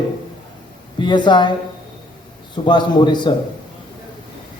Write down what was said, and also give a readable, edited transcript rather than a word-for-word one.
PSI Subhash More sir.